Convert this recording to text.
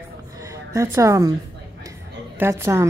That's